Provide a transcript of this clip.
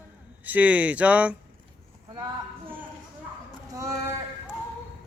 시작. 하나, 둘.